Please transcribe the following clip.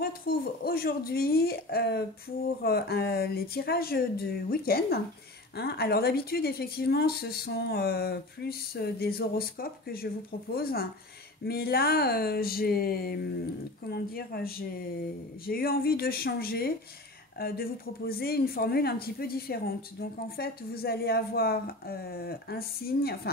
Retrouve aujourd'hui pour les tirages du week-end. Hein. Alors d'habitude, effectivement, ce sont plus des horoscopes que je vous propose. Mais là, j'ai eu envie de changer, de vous proposer une formule un petit peu différente. Donc en fait, vous allez avoir un signe, enfin